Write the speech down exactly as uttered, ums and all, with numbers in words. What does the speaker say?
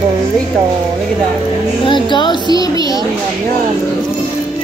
Burrito. Look at that. Uh, go C B. Yum, yum, yum.